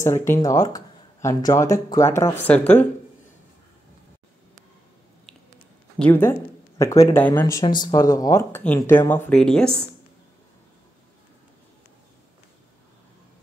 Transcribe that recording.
Selecting the arc and draw the quarter of circle. Give the required dimensions for the arc in terms of radius.